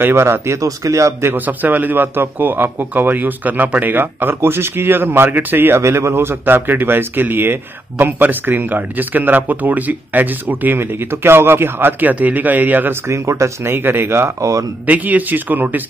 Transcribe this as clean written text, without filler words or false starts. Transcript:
कई बार आती है। तो उसके लिए आप देखो, सबसे पहली बात तो आपको कवर यूज करना पड़ेगा। अगर कोशिश कीजिए, अगर मार्केट से ये अवेलेबल हो सकता है आपके डिवाइस के लिए bumper screen guard, जिसके अंदर आपको थोड़ी सी एजेस उठी मिलेगी, तो क्या होगा, आपके हाथ की हथेली का एरिया अगर स्क्रीन को टच नहीं करेगा। और देखिए इस चीज को नोटिस।